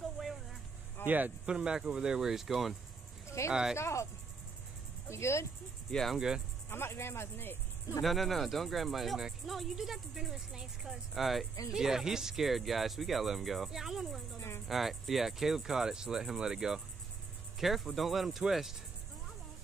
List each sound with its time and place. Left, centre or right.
0.0 s vehicle: centre
1.0 s speech: right
1.4 s speech: centre
3.3 s a sound: left
3.7 s speech: left
5.9 s cricket: centre
6.1 s speech: centre
6.7 s speech: left
8.0 s speech: centre